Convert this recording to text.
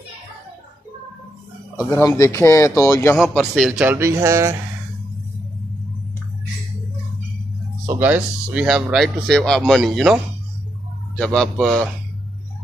अगर हम देखें तो यहाँ पर सेल चल रही है। So guys, we have right to save our money. जब आप।